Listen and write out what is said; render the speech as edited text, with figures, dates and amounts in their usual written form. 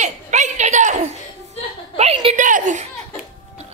Beaten to death! Beaten to death!